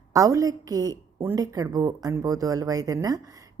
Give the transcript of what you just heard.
ಅವಲಕ್ಕಿ ಉಂಡೆ ಕಡುಬು ಅನ್ಬೋದು ಅಲ್ವಾ ಇದನ್ನು.